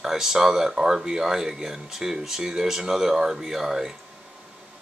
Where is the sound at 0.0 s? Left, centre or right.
Centre.